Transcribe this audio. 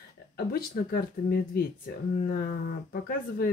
Обычно карта Медведь показывает